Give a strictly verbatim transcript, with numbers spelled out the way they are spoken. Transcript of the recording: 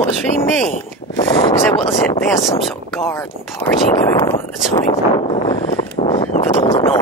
It was really mean. Because what was it? They had some sort of garden party going on at the time with all the